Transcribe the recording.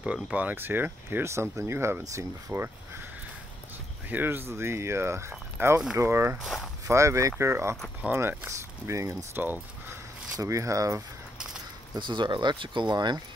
Potentponics here. Here's something you haven't seen before. Here's the outdoor 5-acre aquaponics being installed. So we have, this is our electrical line.